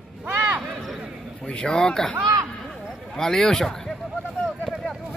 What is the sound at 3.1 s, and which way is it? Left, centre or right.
Speech, centre.